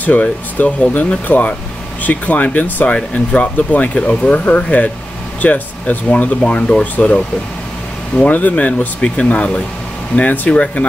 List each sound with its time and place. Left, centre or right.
0.0 s speech: left
8.3 s speech: left